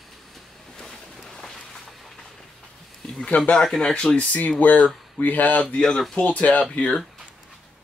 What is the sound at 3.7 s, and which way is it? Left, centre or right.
Speech, centre.